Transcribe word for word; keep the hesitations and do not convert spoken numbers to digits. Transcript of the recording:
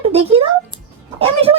একটু দেখিয়ে দাও। এমনি সময়।